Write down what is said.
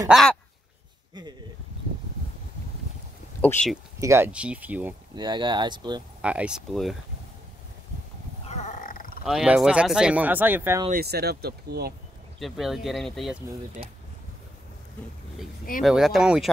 Ah! Oh shoot, he got G Fuel. Yeah, I got Ice Blue. Ice Blue. Oh yeah, Wait, was that the same one? I saw your family set up the pool. They barely did anything, just move it there. Wait, was that the one we tried?